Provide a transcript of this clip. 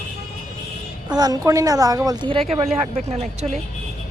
ಅದು ಅಂದ್ಕೊಂಡಿನಿ, ಅದು ಆಗವಲ್ತು. ಹೀರೆಕಾಯಿ ಬಳ್ಳಿ ಹಾಕ್ಬೇಕು ನಾನು ಆ್ಯಕ್ಚುಲಿ.